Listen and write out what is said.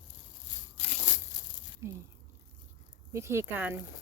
นี่ วิธีการ